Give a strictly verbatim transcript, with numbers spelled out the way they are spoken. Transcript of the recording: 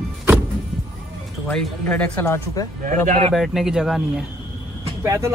तो भाई डेढ़ एक्सल आ चुका है और अब मेरे बैठने की जगह नहीं है। पैदल।